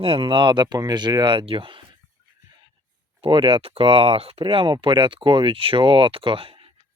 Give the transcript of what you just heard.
Не надо по міжряддю. По рядках, прямо по рядкові чітко.